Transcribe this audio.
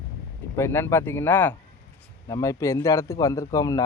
இப்போ என்னென்னு பார்த்தீங்கன்னா, நம்ம இப்போ எந்த இடத்துக்கு வந்திருக்கோம்னா.